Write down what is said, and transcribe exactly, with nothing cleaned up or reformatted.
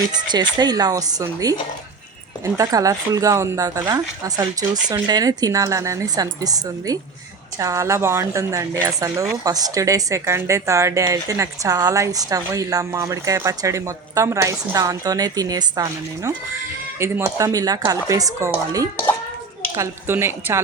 Mix చేస్తే ఇలా వస్తుంది. ఎంత కలర్ఫుల్గా ఉందో కదా, అసలు చూస్తుంటేనే తినాలని అనేసి అనిపిస్తుంది. చాలా బాగుంటుందండి అసలు. First day, second day, third day అయితే నాకు చాలా ఇష్టము. ఇలా మామిడికాయ పచ్చడి మొత్తం రైస్ దాంతోనే తినేస్తాను నేను. ఇది మొత్తం ఇలా కలిపేసుకోవాలి. కలుపుతూనే చాలా.